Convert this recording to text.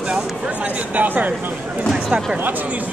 My stalker. He's my stalker.